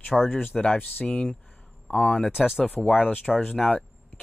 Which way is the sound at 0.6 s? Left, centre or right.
Left.